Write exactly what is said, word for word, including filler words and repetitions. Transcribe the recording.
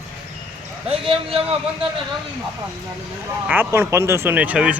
આ પણ પંદરસો ને છવ્વીસ.